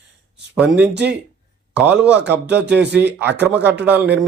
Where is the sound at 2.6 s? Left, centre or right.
Right.